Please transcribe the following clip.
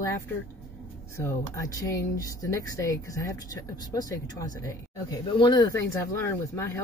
After. So I changed the next day because I'm supposed to take it twice a day. Okay, but one of the things I've learned with my health.